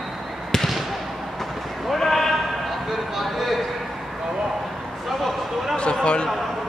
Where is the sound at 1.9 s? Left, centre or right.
Centre.